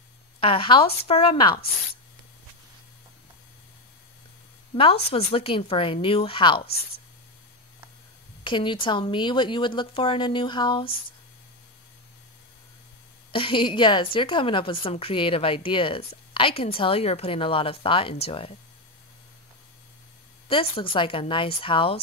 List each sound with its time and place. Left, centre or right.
0.4 s a woman's voice: centre
5.1 s a woman's voice: left
8.5 s speech: centre
13.3 s a woman's voice: centre
20.4 s a woman's voice: centre